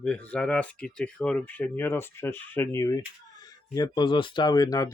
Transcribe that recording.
By zarazki tych chorób się nie rozprzestrzeniły, nie pozostały na